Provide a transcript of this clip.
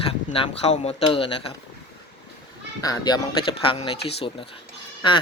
ครับน้ำเข้ามอเตอร์นะครับ เดี๋ยวมันก็จะพังในที่สุดนะครับ